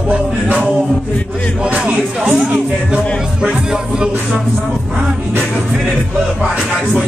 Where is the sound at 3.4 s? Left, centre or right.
Centre.